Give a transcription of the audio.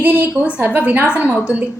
ఇది నీకు సర్వ వినాశనం అవుతుంది.